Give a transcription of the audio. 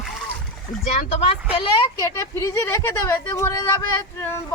জ্যান্ত মাছ পেলে কেটে ফ্রিজে রেখে দেবে, এতে মরে যাবে।